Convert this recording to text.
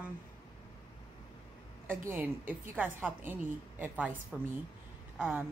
Again, if you guys have any advice for me,